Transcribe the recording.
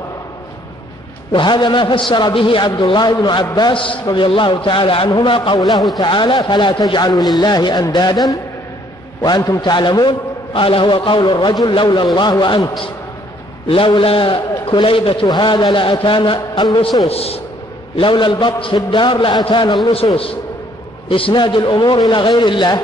وهذا ما فسر به عبد الله بن عباس رضي الله تعالى عنهما قوله تعالى: فلا تجعلوا لله أندادا وأنتم تعلمون. قال: هو قول الرجل: لولا الله وأنت، لولا كليبة هذا لأتانا اللصوص، لولا البط في الدار لأتانا اللصوص. إسناد الأمور إلى غير الله.